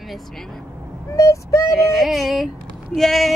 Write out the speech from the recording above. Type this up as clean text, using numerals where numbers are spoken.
Miss Bennett. Miss Bennett! Hey. Yay!